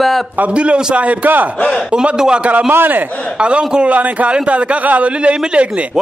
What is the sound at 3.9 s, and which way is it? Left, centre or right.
A man's voice, right.